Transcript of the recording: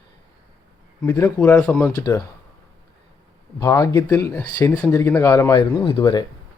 മിഥുനക്കൂറുകാരെ സംബന്ധിച്ചിട്ട് ഭാഗ്യത്തിൽ ശനി സഞ്ചരിക്കുന്ന കാലമായിരുന്നു ഇതുവരെ.